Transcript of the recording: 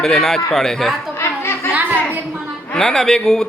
બધે ના જ પાડે છે. નાના બેગ. હું.